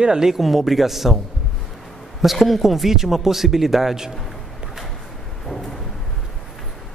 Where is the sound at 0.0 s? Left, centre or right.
Centre.